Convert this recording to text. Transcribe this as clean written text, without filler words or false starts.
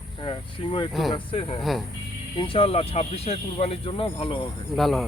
হ্যাঁ, সিংহ একটু যাচ্ছে, হ্যাঁ। ইনশাআল্লাহ 26-এ কুরবানির জন্য ভালো হবে। ভালো।